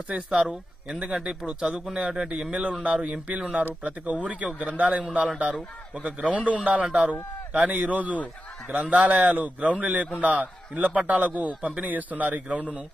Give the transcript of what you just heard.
ప్రోత్సహిస్తారు. ఎందుకంటే ఇప్పుడు చదువుకునేటువంటి ఎమ్మెల్యేలు ఉన్నారు, ఎంపీలు ఉన్నారు, ప్రతి ఒక్క ఊరికి ఒక గ్రంథాలయం ఉండాలంటారు, ఒక గ్రౌండ్ ఉండాలంటారు. కానీ ఈరోజు గ్రంథాలయాలు గ్రౌండ్లు లేకుండా ఇళ్ల పట్టాలకు పంపిణీ చేస్తున్నారు ఈ గ్రౌండ్ను.